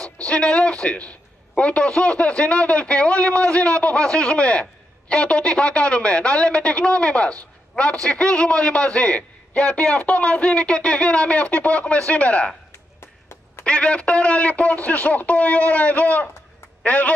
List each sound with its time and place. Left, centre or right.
0.3 s a man's voice: centre
13.7 s a man's voice: centre